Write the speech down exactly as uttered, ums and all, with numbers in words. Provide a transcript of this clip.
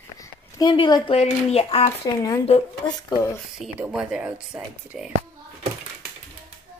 It's gonna be like later in the afternoon, but let's go see the weather outside today.